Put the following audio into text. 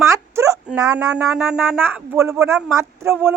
মাত্র, না না না না না না বলবো না, মাত্র বলবো।